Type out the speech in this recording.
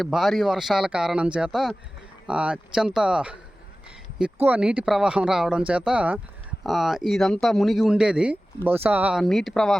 భారీ వర్షాల కారణం చేత అత్యంత ఎక్కువ నీటి ప్రవాహం రావడం చేత ఇదంతా మునిగి ఉండేది. బహుశా ఆ నీటి ప్రవాహం.